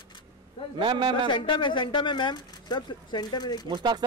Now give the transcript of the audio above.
Ma'am ma'am ma'am centre में ma'am, sub centre में देखिए। मुश्ताक।